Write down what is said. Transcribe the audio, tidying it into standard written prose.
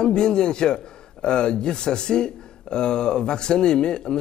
Bindjen që gjithsesi vaksinimi në.